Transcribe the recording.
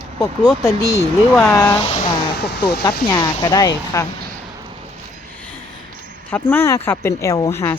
พวกโรตารี่หรือว่าพวกตัวตัดหญ้าก็ได้ค่ะ ถัดมาค่ะเป็น L